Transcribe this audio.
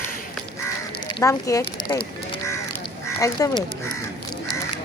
দাম কি একটাই? একদমই।